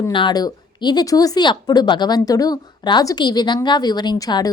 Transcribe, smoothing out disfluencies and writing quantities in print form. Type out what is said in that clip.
ఉన్నాడు. ఇది చూసి అప్పుడు భగవంతుడు రాజుకి ఈ విధంగా వివరించాడు.